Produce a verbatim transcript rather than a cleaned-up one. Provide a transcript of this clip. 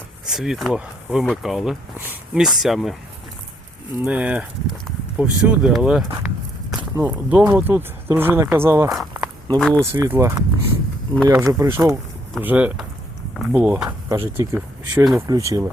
Світло вимикали місцями. Не повсюди, але, ну, дому тут, дружина казала, не було світла. Ну, я вже прийшов, вже було, каже, тільки щойно включили.